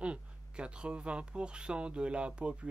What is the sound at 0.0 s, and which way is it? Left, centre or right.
Speech, centre.